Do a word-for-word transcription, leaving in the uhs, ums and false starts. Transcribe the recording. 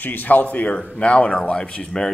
She's healthier now in her life. She's married.